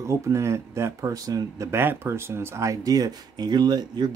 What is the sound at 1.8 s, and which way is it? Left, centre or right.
Speech, right.